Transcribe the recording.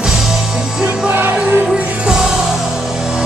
And divided we fall.